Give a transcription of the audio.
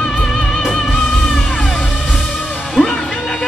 Rock it like